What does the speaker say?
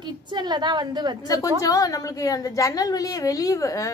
கிச்சன்ல தான் வந்து வச்சு கொஞ்சம் நம்மளுக்கு அந்த ஜன்னல் வழியே வெளியே.